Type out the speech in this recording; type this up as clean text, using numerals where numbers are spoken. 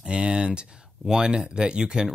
And one that you can